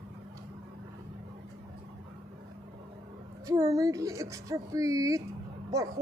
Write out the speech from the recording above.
Permanently extra feet.